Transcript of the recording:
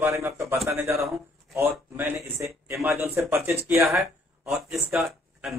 बारे में आपको बताने जा रहा हूं और मैंने इसे अमेज़न से परचेज किया है और इसका।